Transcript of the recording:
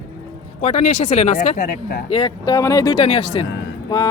কয়টা নিয়ে এসেছিলেন আজকে? একটা মানে এই দুইটা নিয়ে আসছেন।